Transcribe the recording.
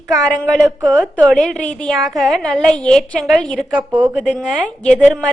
காரங்களுக்கு தொழில் ரீதியாக நல்ல ஏற்றங்கள் இருக்க போகுதுங்க. எதிர்மறை.